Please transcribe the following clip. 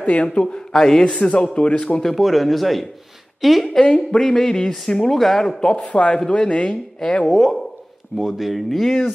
Atento a esses autores contemporâneos aí. E em primeiríssimo lugar, o top 5 do Enem é o Modernismo.